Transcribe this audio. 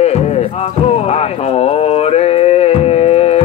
あそれ。